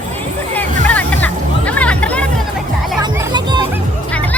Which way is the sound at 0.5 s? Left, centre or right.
Centre.